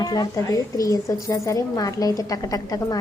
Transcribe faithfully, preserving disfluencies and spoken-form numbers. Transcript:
మాట్లాడుతుంది. Three years వచ్చినా సరే మాటలు అయితే టక టక టక.